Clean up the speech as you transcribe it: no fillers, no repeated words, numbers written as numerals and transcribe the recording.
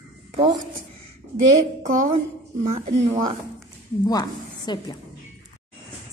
Porte des cornes noires. Noires, c'est bien.